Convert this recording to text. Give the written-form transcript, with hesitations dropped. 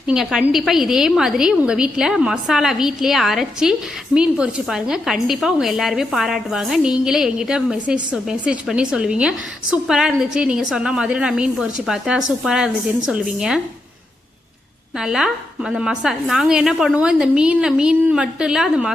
நீங்கள் கண்டிப்பாக இதே மாதிரி உங்கள் வீட்டில் மசாலா வீட்டிலேயே அரைச்சி மீன் பொரிச்சு பாருங்கள். கண்டிப்பாக உங்கள் எல்லாருமே பாராட்டுவாங்க. நீங்களே எங்கிட்ட மெசேஜ் பண்ணி சொல்லுவீங்க, சூப்பராக இருந்துச்சு, நீங்கள் சொன்ன மாதிரி நான் மீன் பொரிச்சு பார்த்தா சூப்பராக இருந்துச்சுன்னு சொல்லுவீங்க. நல்லா அந்த நாங்கள் என்ன பண்ணுவோம், இந்த மீன் மட்டும் இல்லை, அந்த.